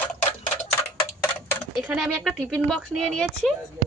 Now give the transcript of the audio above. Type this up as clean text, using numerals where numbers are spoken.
এখানে আমি একটা টিফিন বক্স নিয়ে নিয়েছি।